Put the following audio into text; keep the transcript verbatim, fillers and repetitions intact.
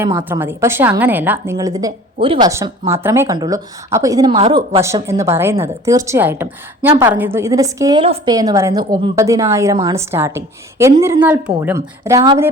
മാത്രം മതി. പക്ഷേ അങ്ങനെയല്ല, നിങ്ങളിതിന്റെ ഒരു വശം മാത്രമേ കണ്ടുള്ളൂ. അപ്പോൾ ഇതിന് മറുവശം എന്ന് പറയുന്നത് തീർച്ചയായിട്ടും ഞാൻ പറഞ്ഞത് ഇതിന്റെ scale of pay എന്ന് പറയുന്നത് ഒമ്പതിനായിരമാണ് സ്റ്റാർട്ടിങ്. എന്നിരുന്നാൽ പോലും രാവിലെ.